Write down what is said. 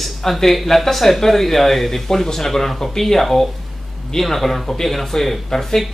Ante la tasa de pérdida de pólipos en la colonoscopía o bien una colonoscopía que no fue perfecta,